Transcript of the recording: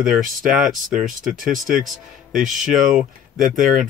Their stats, their statistics, they show that they're in